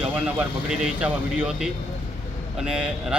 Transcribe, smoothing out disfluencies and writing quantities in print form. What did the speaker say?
અવારનવાર બગડી રહી છે આવા વિડીયો હતી અને.